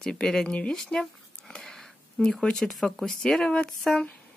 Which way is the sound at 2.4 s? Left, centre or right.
Centre.